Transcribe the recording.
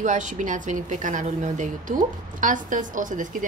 Ziua și bine ați venit pe canalul meu de YouTube. Astăzi o să deschidem